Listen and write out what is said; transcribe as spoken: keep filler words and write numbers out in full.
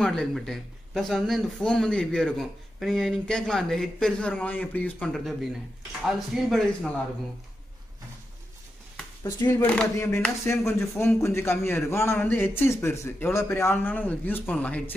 Model helmet. Plus வந்து இந்த foam வந்து ஹெவியாக இருக்கும். இப்போ நீங்கள் நீங்கள் கேட்கலாம், இந்த ஹெட் பெருசாக இருக்கலாம் எப்படி யூஸ் பண்ணுறது அப்படின்னு. அது steel bird wise நல்லாயிருக்கும். இப்போ ஸ்டீல் பேர்டு பார்த்தீங்க அப்படின்னா சேம் கொஞ்சம் ஃபோம் கொஞ்சம் கம்மியாக இருக்கும். ஆனால் வந்து ஹெட் சைஸ் பெருசு, எவ்வளோ பெரிய ஆள்னாலும் உங்களுக்கு யூஸ் பண்ணலாம் ஹெட்.